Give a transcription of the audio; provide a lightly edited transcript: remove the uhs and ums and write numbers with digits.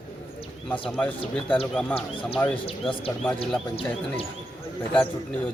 માં સમાવેશ સુબીર તાલુકામાં સમાવેશ 10 કડમા જિલ્લા પંચાયતની પેટા ચૂંટણી.